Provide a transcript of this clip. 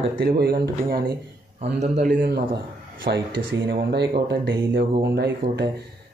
പടത്തിൽ പോയി കണ്ടിട്ട് ഞാൻ അന്തം തള്ളി നിന്നതാണ്. Fight scene കൊണ്ടായിക്കോട്ടെ, dialogue കൊണ്ടായിക്കോട്ടെ.